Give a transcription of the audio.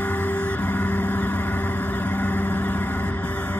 (no speech)